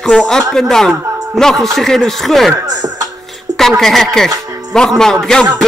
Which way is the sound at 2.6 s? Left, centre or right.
Right.